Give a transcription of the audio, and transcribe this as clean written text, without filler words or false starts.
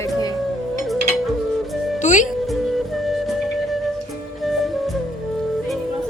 তুই?